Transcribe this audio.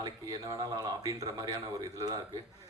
நாளைக்கு என்ன வேணாலும் ஆகலாம் அப்படின்ற மாதிரியான ஒரு இதில் தான் இருக்குது.